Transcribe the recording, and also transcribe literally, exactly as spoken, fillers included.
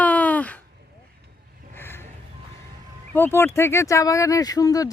ওপর থেকে চা বাগানের সৌন্দর্য।